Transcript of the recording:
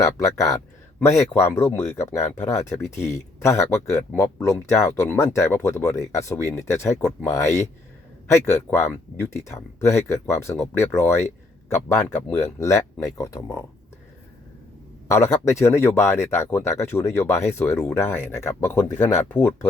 ประกาศไม่ให้ความร่วมมือกับงานพระราชพิธี ถ้าหากว่าเกิดม็อบล้มเจ้าตนมั่นใจว่าพลตำรวจเอกอัศวินจะใช้กฎหมาย ให้เกิดความยุติธรรม เพื่อให้เกิดความสงบเรียบร้อยกับบ้านกับเมืองและในกทม เอาละครับในเชิงนโยบายเนี่ยต่างคนต่างก็ชูนโยบายให้สวยหรูได้นะครับบางคนถึงขนาดพูดเพ้อ